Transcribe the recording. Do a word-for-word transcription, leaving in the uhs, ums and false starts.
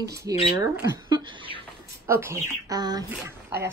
Here. Okay, uh, yeah, I have